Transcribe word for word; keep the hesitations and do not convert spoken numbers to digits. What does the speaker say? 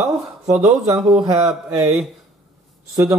For those who have a certain